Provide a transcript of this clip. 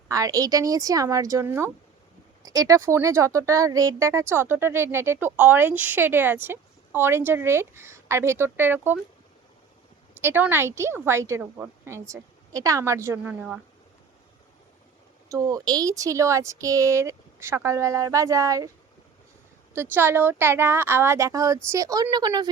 আর এইটা নিয়েছি আমার জন্য। এটা ফোনে যতটা রেড দেখাচ্ছে অতটা রেড না, এটা একটু অরেঞ্জ শেডে আছে, অরেঞ্জ আর রেড। আর ভেতরটা এরকম, এটাও নাইটি হোয়াইটের ওপর। এই যে এটা আমার জন্য নেওয়া। তো এই ছিল আজকের সকালবেলার বাজার। তো চলো টাটা, আবার দেখা হচ্ছে অন্য কোনো।